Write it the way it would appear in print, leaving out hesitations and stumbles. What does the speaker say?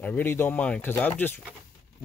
I really don't mind, because I'm just